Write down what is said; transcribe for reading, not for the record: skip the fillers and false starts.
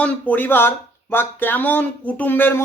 পরিবার বা কেমন কুটুম্বের।